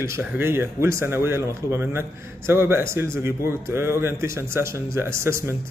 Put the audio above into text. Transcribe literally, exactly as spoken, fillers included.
الشهرية والسنويه اللي مطلوبه منك، سواء بقى sales report، orientation sessions، assessment.